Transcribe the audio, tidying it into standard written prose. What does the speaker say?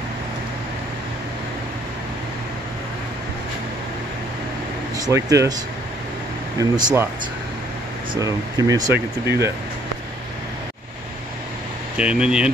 Just like this in the slots. So give me a second to do that. Okay, and then you end